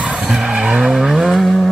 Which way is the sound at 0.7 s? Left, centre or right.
Right.